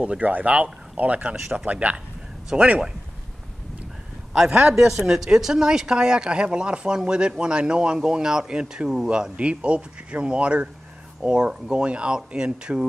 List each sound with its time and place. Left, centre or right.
0.0 s speech: right
1.3 s speech: centre
1.7 s speech: right
4.3 s a man's voice: centre
9.4 s speech: right